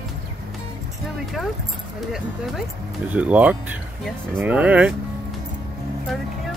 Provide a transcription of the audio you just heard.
There we go, Elliot and Debbie. Is it locked? Yes, it's All right. Throw the key.